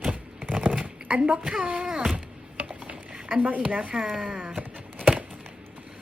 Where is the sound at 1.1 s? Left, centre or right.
Right.